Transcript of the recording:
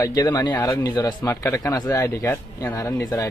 Aijjé de mani añárar nizor smart card ekkán asé, ID card, yián añárar nizor ID.